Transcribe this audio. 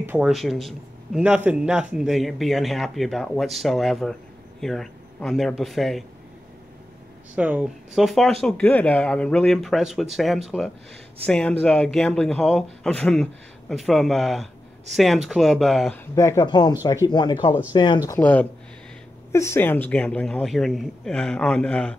Portions, nothing to be unhappy about whatsoever here on their buffet. So far so good. I'm really impressed with Sam's Club, Sam's Gambling Hall. I'm from Sam's Club back up home, so I keep wanting to call it Sam's Club. It's Sam's Gambling Hall here on.